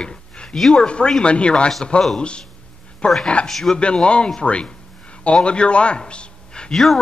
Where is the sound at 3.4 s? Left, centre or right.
Centre.